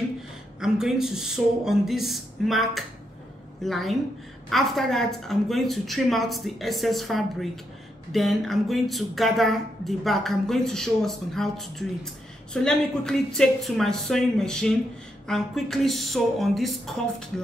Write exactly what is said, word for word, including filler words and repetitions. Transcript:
I'm going to sew on this mark line. After that, I'm going to trim out the excess fabric. Then I'm going to gather the back. I'm going to show us on how to do it. So let me quickly take to my sewing machine and quickly sew on this curved line.